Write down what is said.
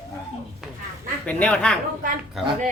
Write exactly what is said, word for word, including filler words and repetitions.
เป็นแนวทาง ลงกัน ครับ